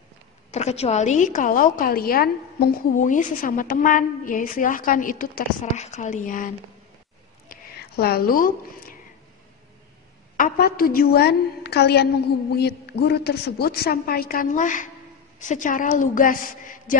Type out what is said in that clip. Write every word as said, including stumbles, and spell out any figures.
Terkecuali kalau kalian menghubungi sesama teman, ya silahkan, itu terserah kalian. Lalu, apa tujuan kalian menghubungi guru tersebut? Sampaikanlah secara lugas.